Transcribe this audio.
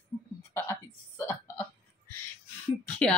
भाई साहब क्या।